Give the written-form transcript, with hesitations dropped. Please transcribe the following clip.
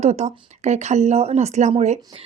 होता, काही खाल्लं नसल्यामुळे.